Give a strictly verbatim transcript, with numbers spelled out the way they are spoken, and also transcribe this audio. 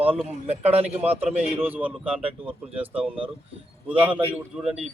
వాళ్ళు మెక్కడానికి మాత్రమే ఈరోజు వాళ్ళు కాంట్రాక్ట్ వర్కులు చేస్తూ ఉన్నారు. ఉదాహరణకి ఇప్పుడు చూడండి.